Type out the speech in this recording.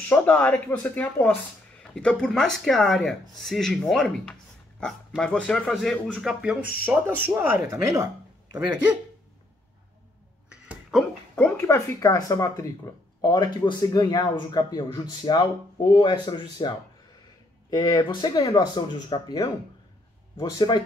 Só da área que você tem a posse. Então, por mais que a área seja enorme, mas você vai fazer usucapião só da sua área, tá vendo? Tá vendo aqui? Como que vai ficar essa matrícula? A hora que você ganhar o usucapião, judicial ou extrajudicial. Você ganhando a ação de usucapião, você vai